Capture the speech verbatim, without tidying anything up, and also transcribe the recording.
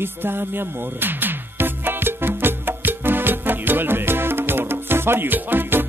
Está mi amor. Y vuelve Corsario.